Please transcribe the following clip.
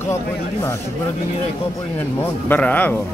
Copoli di Marci, quello di unire i popoli nel mondo. Bravo.